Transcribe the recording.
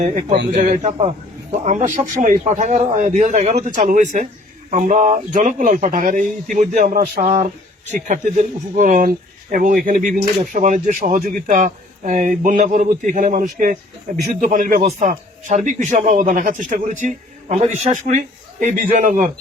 একমাত্র জায়গা এটা। তো আমরা সবসময় এই পাঠাগার 2011-তে চালু হয়েছে। আমরা জনকল্যাণ পাঠাগার এই ইতিমধ্যে আমরা সার, শিক্ষার্থীদের উপকরণ এবং এখানে বিভিন্ন ব্যবসা বাণিজ্যের সহযোগিতা, বন্যা পরবর্তী এখানে মানুষকে বিশুদ্ধ পানির ব্যবস্থা, সার্বিক বিষয়ে আমরা অবদান রাখার চেষ্টা করেছি। আমরা বিশ্বাস করি এই বিজয়নগর।